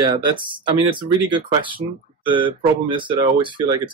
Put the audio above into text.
Yeah, I mean, it's a really good question. The problem is that I always feel like it's